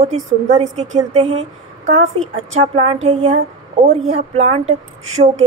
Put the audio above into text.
बहुत ही सुंदर इसके खिलते हैं। काफ़ी अच्छा प्लांट है यह और यह प्लांट शो के।